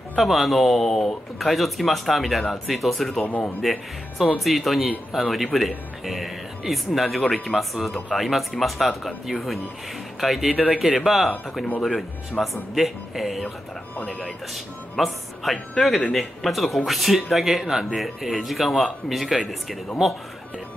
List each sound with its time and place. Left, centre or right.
0.1 s speech: centre
3.3 s a man's voice: left
4.4 s speech: centre